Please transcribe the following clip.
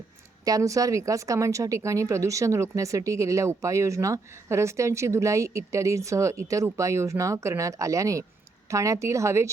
त्यानुसार विकास कामांच्या ठिकाणी प्रदूषण रोखण्यासाठी केलेल्या उपाययोजना, रस्त्यांची धुलाई इत्यादींसह इतर उपाययोजना करण्यात आल्याने ठाण्यातील हवेची.